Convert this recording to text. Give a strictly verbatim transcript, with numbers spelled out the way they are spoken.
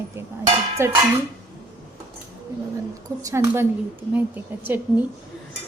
माहिती आहे का, अशी चटणी बघा, खूप छान बनली होती माहिती आहे का चटणी.